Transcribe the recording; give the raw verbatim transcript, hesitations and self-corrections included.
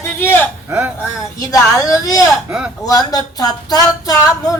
ಹಾ? ಇದು ಅಲ್ರಿ. ಹಾ? ಒಂದು ಸತ್ತರ ಸಾಬೂನ್.